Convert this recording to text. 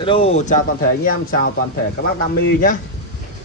Hello, chào toàn thể anh em, chào toàn thể các bác đam mê nhé.